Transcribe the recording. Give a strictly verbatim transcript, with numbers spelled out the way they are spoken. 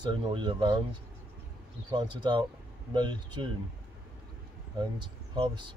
Sown all year round and planted out May, June, and harvest.